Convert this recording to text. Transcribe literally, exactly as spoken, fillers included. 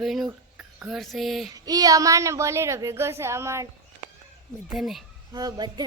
ભાઈનું ઘર છે. ઈ અમારને બોલેરો ભેગો છે અમાર. બધાને. હવે બધા.